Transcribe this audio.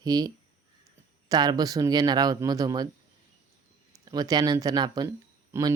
ही तार बसवून घेणार आहोत मधोमध व त्यानंतर आपण मणी.